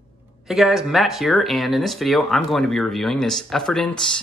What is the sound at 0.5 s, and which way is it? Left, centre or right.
Speech, centre.